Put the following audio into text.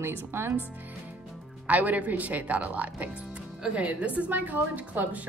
These ones. I would appreciate that a lot, thanks. Okay, this is my college club shirt.